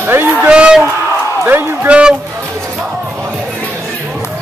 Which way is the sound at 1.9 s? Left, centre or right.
Centre.